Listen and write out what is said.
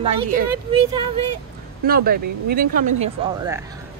Can I please have it? No, baby. We didn't come in here for all of that.